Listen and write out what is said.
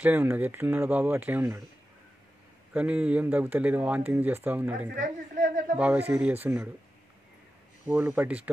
అట్లనే ఉన్నది. ఎట్లున్నాడు బాబు అట్లే ఉన్నాడు. కానీ ఏం తగ్గుతలేదు, వాంతింగ్ చేస్తూ ఉన్నాడు. ఇంకా బాగా సీరియస్ ఉన్నాడు. వాళ్ళు పట్టించ.